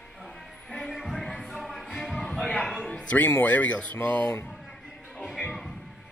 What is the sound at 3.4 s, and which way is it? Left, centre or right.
Speech, left.